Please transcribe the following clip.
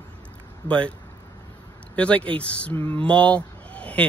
But there's like a small hint.